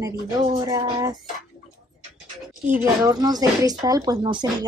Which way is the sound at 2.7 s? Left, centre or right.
Centre.